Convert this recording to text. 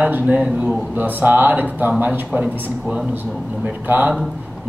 Né, da Saara, que está há mais de 45 anos no mercado.